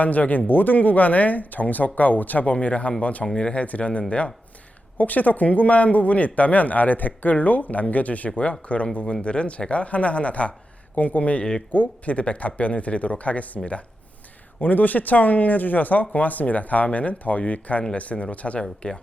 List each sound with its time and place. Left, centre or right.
0.0 s speech: left
14.6 s speech: left